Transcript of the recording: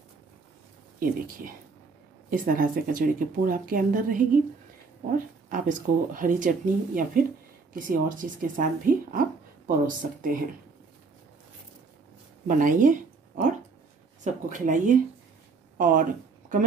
ये देखिए, इस तरह से कचौड़ी के पूर आपके अंदर रहेगी और आप इसको हरी चटनी या फिर किसी और चीज़ के साथ भी आप परोस सकते हैं। बनाइए और सबको खिलाइए और।